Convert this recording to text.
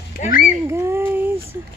Ayan guys.